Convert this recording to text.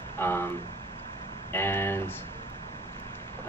And